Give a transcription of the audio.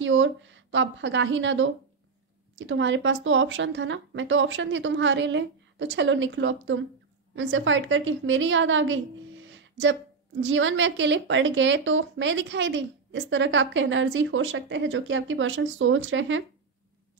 की ओर, तो आप भगा ही ना दो कि तुम्हारे पास तो ऑप्शन था ना, मैं तो ऑप्शन थी तुम्हारे लिए, तो चलो निकलो अब तुम। उनसे फाइट करके मेरी याद आ गई। जब जीवन में अकेले पड़ गए तो मैं दिखाई दी। इस तरह का आपका एनर्जी हो सकता है जो कि आपकी पर्सन सोच रहे हैं।